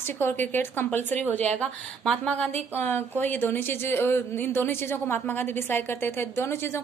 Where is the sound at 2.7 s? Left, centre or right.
Left.